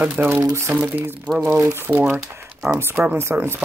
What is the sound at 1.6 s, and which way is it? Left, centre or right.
Speech, right.